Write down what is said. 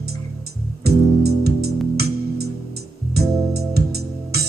(no speech)